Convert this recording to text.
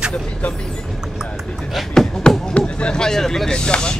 The feet jumping, is it? Yeah, the feet jumping. Quite high, the fella can jump.